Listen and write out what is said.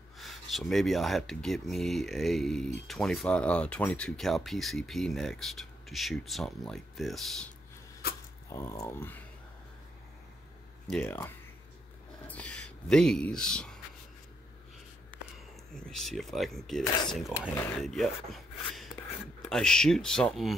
So maybe I'll have to get me a 22 cal PCP next to shoot something like this. Yeah. These, let me see if I can get it single-handed. Yep. I shoot something.